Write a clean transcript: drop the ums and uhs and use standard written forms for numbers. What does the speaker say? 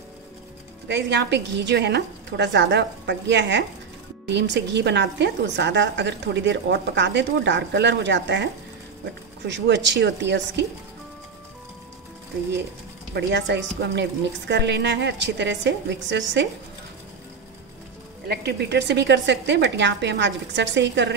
Guys यहाँ पे घी जो है ना थोड़ा ज़्यादा पक गया है। क्रीम से घी बनाते हैं तो ज़्यादा अगर थोड़ी देर और पका दें तो वो डार्क कलर हो जाता है, बट खुशबू अच्छी होती है उसकी। तो ये बढ़िया सा इसको हमने मिक्स कर लेना है अच्छी तरह से मिक्सर से। इलेक्ट्रिक बीटर से भी कर सकते हैं, बट यहाँ पे हम आज मिक्सर से ही कर रहे हैं।